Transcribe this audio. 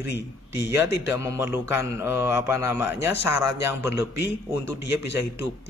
Dia tidak memerlukan syarat yang berlebih untuk dia bisa hidup.